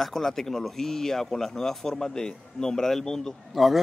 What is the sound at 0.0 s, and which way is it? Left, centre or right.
Speech, centre.